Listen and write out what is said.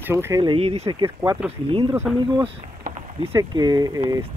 Versión GLI dice que es 4 cilindros, amigos. Dice que